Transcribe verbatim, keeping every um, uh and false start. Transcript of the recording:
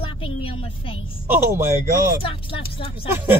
Slapping me on my face. Oh my god. Slap, slap, slap, slap.